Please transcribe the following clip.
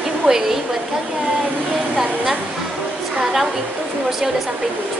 Giveaway buat kalian ya, karena sekarang itu viewersnya udah sampai 2 juta.